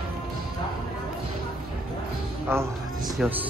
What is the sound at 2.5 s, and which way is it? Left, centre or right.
Speech, centre.